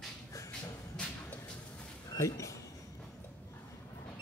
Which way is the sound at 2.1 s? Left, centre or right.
Left.